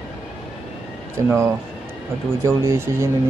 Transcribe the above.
ကျွန်တော်အတိုချုပ်လေးရှင်းရှင်းလင်းလင်း။